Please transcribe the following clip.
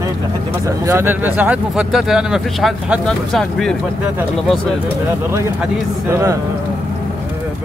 لحد مثلا نص يعني المساحات مفتته، يعني ما فيش حد عنده مساحة كبيرة. مفتته. الله بسيط. للري الحديث. تمام.